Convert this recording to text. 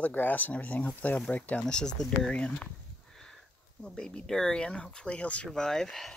The grass and everything, hopefully I'll break down. This is the durian. Little baby durian. Hopefully he'll survive.